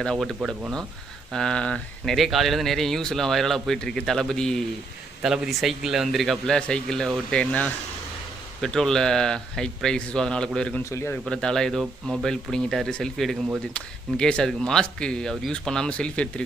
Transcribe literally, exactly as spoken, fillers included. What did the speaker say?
தான் ஓட்டு போட போனோம். நிறைய காலையிலேருந்து நிறைய நியூஸ்லாம் வைரலாக போயிட்டுருக்கு. தளபதி தளபதி சைக்கிளில் வந்திருக்காப்புல, சைக்கிளில் ஓட்டு என்ன பெட்ரோலில் high price, so அதனால் கூட இருக்குன்னு சொல்லி, அதுக்கப்புறம் தலை ஏதோ மொபைல் பிடுங்கிட்டாரு செல்ஃபி எடுக்கும்போது. இன்கேஸ் அதுக்கு மாஸ்க்கு அவர் யூஸ் பண்ணாமல் செல்ஃபி எடுத்துருக்காரு.